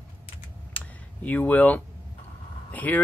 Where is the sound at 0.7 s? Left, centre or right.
Left.